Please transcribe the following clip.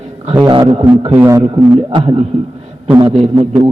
খেয়ারুকুম খেয়ারুকুম আহলিহি, তোমাদের মধ্যে।